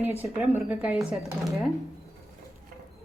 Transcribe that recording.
வச்சுருக்கிற முருங்கைக்காயை சேர்த்துக்கோங்க.